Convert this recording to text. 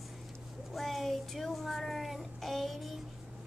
Weigh 280.